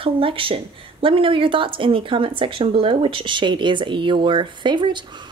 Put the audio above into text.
Collection. Let me know your thoughts in the comment section below, which shade is your favorite.